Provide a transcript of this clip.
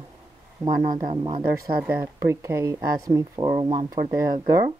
One of the mothers at the pre-K asked me for one for the girl.